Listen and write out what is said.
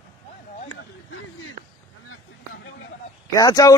Catch out.